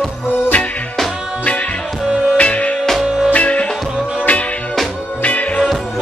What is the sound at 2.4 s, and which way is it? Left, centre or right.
Music, left.